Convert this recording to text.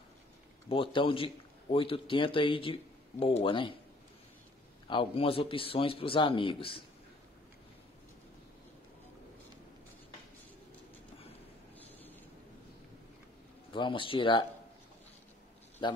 Botão de 880 aí de boa, né? Algumas opções para os amigos. Vamos tirar da